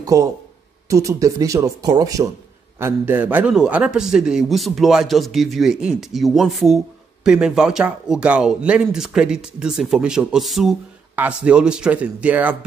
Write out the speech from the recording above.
Call total definition of corruption. And I don't know. Another person said the whistleblower just gave you a hint. You want full payment voucher? Ogao, let him discredit this information or sue as they always threaten. There have